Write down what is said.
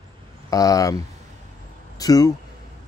Two.